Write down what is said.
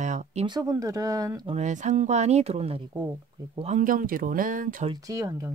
임수분들은 오늘 상관이 들어온 날이고, 그리고 환경지로는 절지 환경.